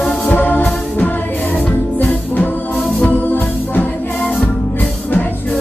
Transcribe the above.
Було твоє, це було твоє, не хочу.